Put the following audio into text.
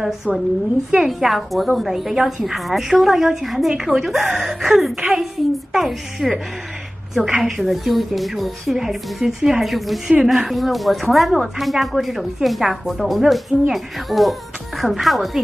索尼线下活动的一个邀请函，收到邀请函那一刻我就很开心，但是就开始了纠结，就是我去还是不去，去还是不去呢？因为我从来没有参加过这种线下活动，我没有经验，我很怕我自己。